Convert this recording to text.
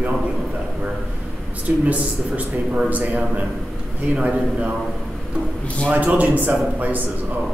We all deal with that, where a student misses the first paper or exam and, hey, you know, I didn't know. Well, I told you in 7 places. Oh,